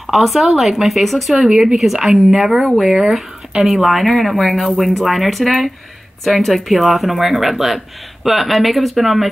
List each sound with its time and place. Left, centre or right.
0.0 s speech: centre
1.5 s speech: right
2.0 s speech: centre